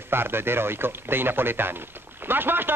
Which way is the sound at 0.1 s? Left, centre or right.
Right.